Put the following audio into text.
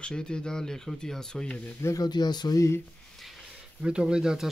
نەخشەیە تێدا لێکەوتی ئاسۆیی هەبێت. لێکەوتی ئاسۆیی بێت تۆ بڵێ.